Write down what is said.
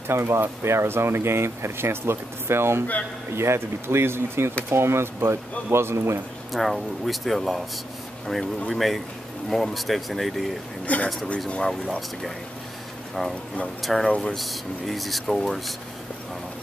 Tell me about the Arizona game. Had a chance to look at the film. You had to be pleased with your team's performance, but it wasn't a win. No, we still lost. I mean, we made more mistakes than they did, and that's the reason why we lost the game. Turnovers and easy scores.